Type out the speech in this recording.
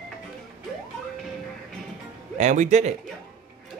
And we did it.